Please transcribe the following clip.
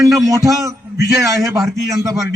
मोठा विजय आहे भारतीय जनता पार्टी.